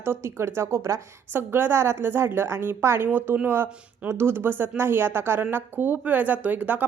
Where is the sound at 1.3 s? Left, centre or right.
Right.